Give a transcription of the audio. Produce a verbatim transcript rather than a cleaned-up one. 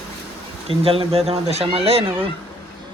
કિંજલને બે ત્રણ દશામાં લઈને હવે.